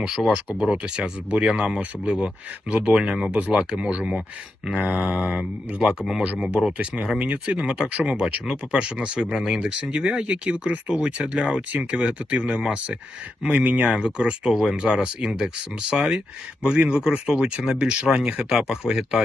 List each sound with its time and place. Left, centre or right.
0.2 s speech: left
0.6 s speech: right
6.7 s speech: right
18.4 s speech: centre